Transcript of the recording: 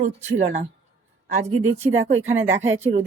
রোদ ছিল না। আজকে দেখছি দেখো এখানে দেখা যাচ্ছে রোদ।